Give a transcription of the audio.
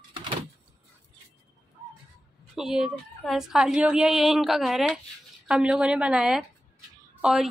ये बस खाली हो गया। ये इनका घर है, हम लोगों ने बनाया है। और।